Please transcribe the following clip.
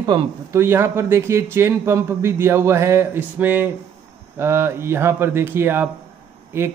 Pump, तो यहाँ पर देखिए चेन पंप भी दिया हुआ है इसमें। यहाँ पर देखिए आप एक।